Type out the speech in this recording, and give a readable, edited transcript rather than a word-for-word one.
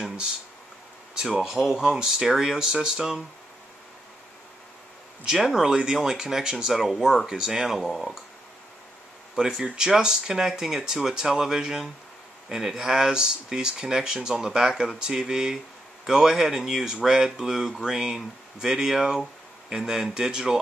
To a whole home stereo system, generally the only connections that'll work is analog. But if you're just connecting it to a television and it has these connections on the back of the TV, go ahead and use red, blue, green video and then digital.